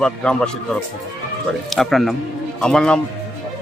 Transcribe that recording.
গ্রামবাসীর তরফ থেকে। আপনার নাম? আমার নাম।